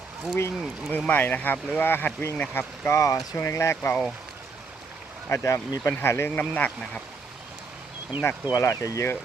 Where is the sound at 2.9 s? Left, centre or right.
Left.